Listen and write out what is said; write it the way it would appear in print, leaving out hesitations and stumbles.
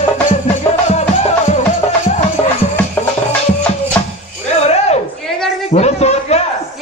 ఒరే సోర్గా.